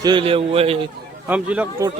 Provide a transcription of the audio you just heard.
જે લેવું હોય સમજી લો ટોટલ.